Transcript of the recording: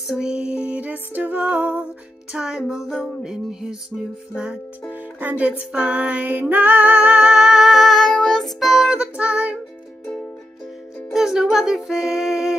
Sweetest of all, time alone in his new flat. And it's fine, I will spare the time. There's no other face.